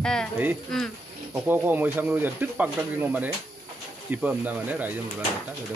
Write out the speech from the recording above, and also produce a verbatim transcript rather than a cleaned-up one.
এই oko oko moi sang ro tik pak tak ngo mane ipam na mane raijam rulan ta.